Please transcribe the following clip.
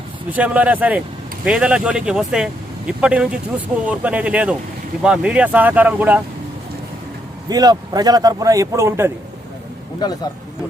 విషయంలోనే సరే పేదల జోలికి వస్తే ఇప్పటి నుంచి చూసుకో ఊరుకునేది లేదు. మా మీడియా సహకారం కూడా వీళ్ళ ప్రజల తరపున ఎప్పుడు ఉంటుంది. ఉండాలి సార్.